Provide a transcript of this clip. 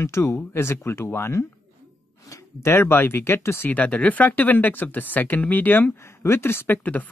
2 is equal to 1. Thereby, we get to see that the refractive index of the second medium with respect to the